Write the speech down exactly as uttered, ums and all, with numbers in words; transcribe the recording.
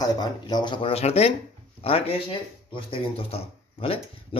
De pan y lo vamos a poner en la sartén a que se tueste bien tostado, ¿vale? Lo